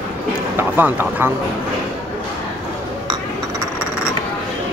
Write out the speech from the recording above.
打饭打汤。